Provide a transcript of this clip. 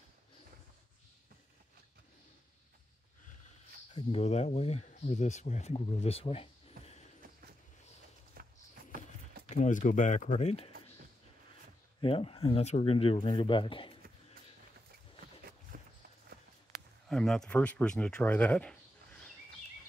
I can go that way or this way. I think we'll go this way. Can always go back, right? Yeah, and that's what we're going to do. We're going to go back. I'm not the first person to try that.